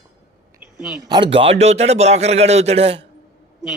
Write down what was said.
ఆడు గాడ్ అవుతాడా, బ్రోకర్ గాడు అవుతాడా?